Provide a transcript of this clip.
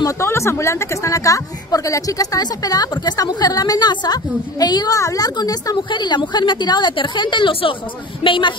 Como todos los ambulantes que están acá, porque la chica está desesperada, porque esta mujer la amenaza. He ido a hablar con esta mujer y la mujer me ha tirado detergente en los ojos. Me imagino.